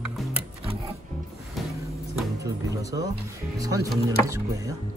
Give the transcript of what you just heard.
그래서 오른쪽으로 밀어서 선 정리를 해줄 거예요.